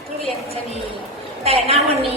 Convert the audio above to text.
ทุเรียนชะนี แต่ณวันนี้